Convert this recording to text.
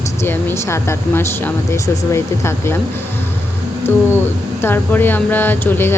যে আমি 7-8 মাস আমাদের শ্বশুরবাড়িতে থাকলাম। তো তারপরে আমরা চলে।